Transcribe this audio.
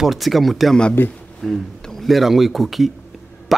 Porte, tika motema mabe. Donc l'heure yango ekoki.